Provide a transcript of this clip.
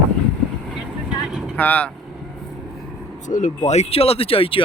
হ্যাঁ, চলো, বাইক চালাতে চাইছে।